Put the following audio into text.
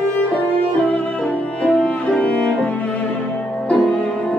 (no speech)